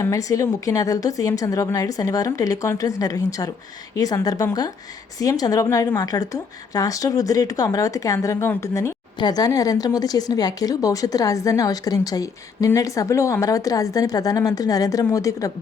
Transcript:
ఎమ్మెల్సీలు, ముఖ్య నేతలతో సీఎం చంద్రబాబు నాయుడు శనివారం టెలికాన్ఫరెన్స్ నిర్వహించారు. ఈ సందర్భంగా సీఎం చంద్రబాబు నాయుడు మాట్లాడుతూ రాష్ట్ర వృద్ధి రేటుకు అమరావతి కేంద్రంగా ఉంటుందని ప్రధాని నరేంద్ర మోదీ చేసిన వ్యాఖ్యలు భవిష్యత్తు రాజధానిని ఆవిష్కరించాయి. నిన్నటి సభలో అమరావతి రాజధాని ప్రధానమంత్రి నరేంద్ర మోదీ.